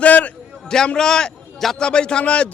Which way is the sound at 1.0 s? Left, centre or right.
Centre.